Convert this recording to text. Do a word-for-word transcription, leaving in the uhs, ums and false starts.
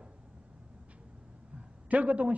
这个东西。